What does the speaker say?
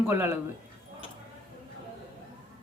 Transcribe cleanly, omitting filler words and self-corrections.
கொள்ளளவு.